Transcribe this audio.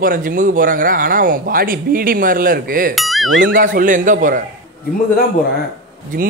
போகிறேன் ஜிம்முக்கு போகிறேங்கிற, ஆனால் உன் பாடி பீடி மாதிரிலாம் இருக்கு. ஒழுங்கா சொல்லு, எங்கே போகிற? ஜிம்முக்கு தான் போகிறேன். ஜிம்.